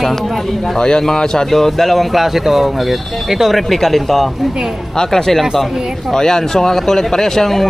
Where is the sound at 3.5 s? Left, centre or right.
Centre.